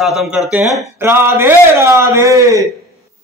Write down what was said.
साथ हम करते हैं राधे राधे।